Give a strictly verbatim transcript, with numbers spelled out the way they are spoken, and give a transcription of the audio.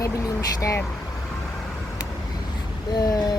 Ne bileyim işte. Ee,